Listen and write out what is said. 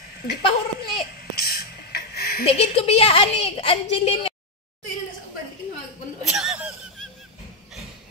Gipahurot ni. Di gid ko biyaan ni Angeline. Ito yun na sa uban. Di ka na mag-